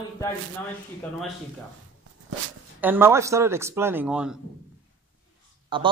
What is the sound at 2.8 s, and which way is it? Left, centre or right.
Speech, centre.